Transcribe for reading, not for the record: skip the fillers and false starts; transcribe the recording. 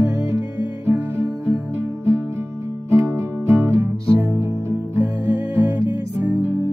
Shankar.